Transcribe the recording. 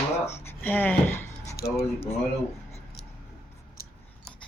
হ্যাঁ। তারপরে।